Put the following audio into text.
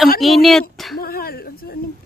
Ang init. Mahal. Ano?